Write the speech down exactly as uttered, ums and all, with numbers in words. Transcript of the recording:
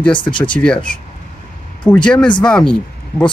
Dwudziesty trzeci wiersz. Pójdziemy z wami, bo